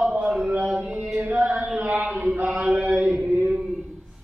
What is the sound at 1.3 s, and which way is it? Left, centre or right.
Chant, right.